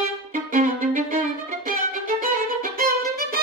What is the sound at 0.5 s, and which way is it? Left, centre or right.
Violin, right.